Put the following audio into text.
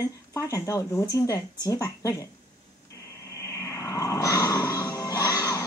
发展到如今的几百个人。